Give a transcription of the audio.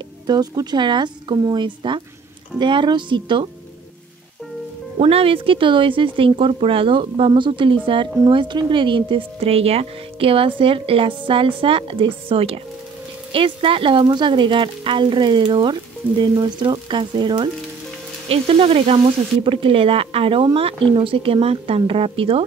2 cucharas como esta de arrocito. Una vez que todo eso esté incorporado, vamos a utilizar nuestro ingrediente estrella, que va a ser la salsa de soya. Esta la vamos a agregar alrededor de nuestro cacerol. Esto lo agregamos así porque le da aroma y no se quema tan rápido.